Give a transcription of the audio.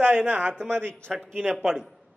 એના હાથમાંથી છટકીને પડી.